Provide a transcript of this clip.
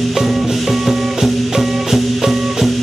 (no speech)